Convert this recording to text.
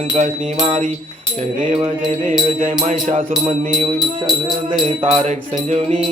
संकट निवारी. जय देव जय देव जय महिषासुरमर्दिनी तारक संजीवनी.